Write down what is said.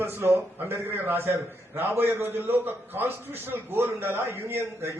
లో అంబేద్కర్ గారు రాశారు, రాబోయే రోజుల్లో ఒక కాన్స్టిట్యూషనల్ గోల్ ఉండాలా, యూనియన్.